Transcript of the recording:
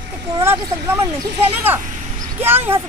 तो कोरोना के संक्रमण नहीं फैलेगा क्या? यहाँ से?